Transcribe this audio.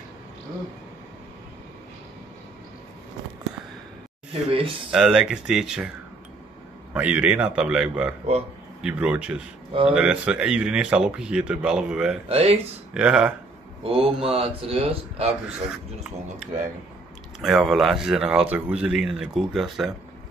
Geweest. Een lekker theetje. Maar iedereen had dat blijkbaar. Wat? Die broodjes. En de rest, iedereen heeft al opgegeten, behalve wij. Echt? Ja. Oh, maar serieus? Ah, ik moet straks doen als we nog krijgen. Ja, voilà, ze zijn nog altijd goed. Ze liggen in de koelkast, hè.